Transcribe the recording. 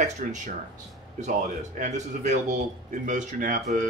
Extra insurance is all it is. And this is available in most your Napas.